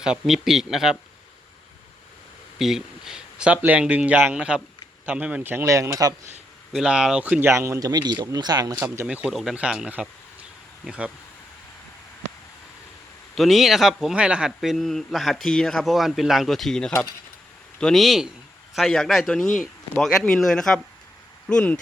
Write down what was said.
ครับมีปีกนะครับ ปีกซับแรงดึงยางนะครับทำให้มันแข็งแรงนะครับ เวลาเราขึ้นยางมันจะไม่ดีดออกด้านข้างนะครับ มันจะไม่โคดออกด้านข้างนะครับ นี่ครับ ตัวนี้นะครับผมให้รหัสเป็นรหัส T นะครับ เพราะว่ามันเป็นรางตัว T นะครับ ตัวนี้ใครอยากได้ตัวนี้บอกแอดมินเลยนะครับ รุ่น